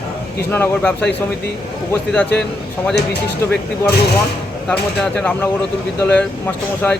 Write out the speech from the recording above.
কৃষ্ণনগর ব্যবসায়ী সমিতি উপস্থিত আছেন সমাজের বিশিষ্ট ব্যক্তিবর্গগণ, তার মধ্যে আছেন রামনগর অতুল বিদ্যালয়ের মাস্টারমশাই।